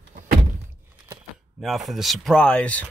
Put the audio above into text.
Now for the surprise.